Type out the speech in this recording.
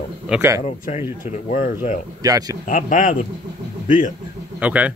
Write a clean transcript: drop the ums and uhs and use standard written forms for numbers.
Okay. I don't change it till it wears out. Gotcha. I buy the bit. Okay.